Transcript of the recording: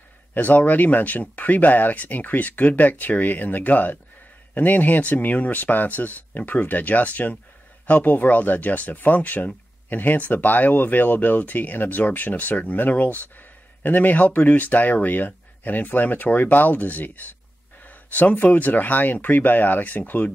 As already mentioned, prebiotics increase good bacteria in the gut, and they enhance immune responses, improve digestion, help overall digestive function, enhance the bioavailability and absorption of certain minerals, and they may help reduce diarrhea and inflammatory bowel disease. Some foods that are high in prebiotics include